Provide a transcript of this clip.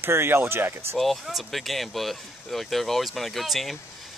Perry Yellowjackets? Well, it's a big game, but they've always been a good team.